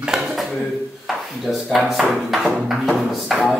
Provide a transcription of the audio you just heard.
12 und das Ganze durch minus 3.